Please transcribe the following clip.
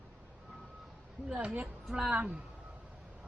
เพื่อเห็ดฟาง